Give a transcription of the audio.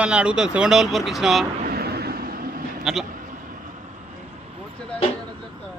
అడుగుతారు, 744కి ఇచ్చినావా అట్లా.